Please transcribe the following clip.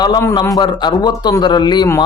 Column number 61ರಲ್ಲಿ.